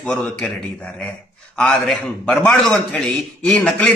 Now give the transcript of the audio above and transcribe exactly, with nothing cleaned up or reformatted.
ಬರೋದಕ್ಕೆ ರೆಡಿ ಇದ್ದಾರೆ. ಆದ್ರೆ ಹಂಗ್ ಬರಬಾರ್ದು ಅಂತ ಹೇಳಿ ಈ ನಕಲಿ.